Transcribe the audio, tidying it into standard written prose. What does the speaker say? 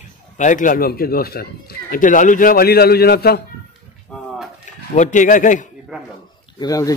पायक लालू आमचे दोस्त आहेत. आणि ते लालू जनाब, अली लालू जनाबचा वरती काय काय इब्राहिम लालू. इब्राहिम.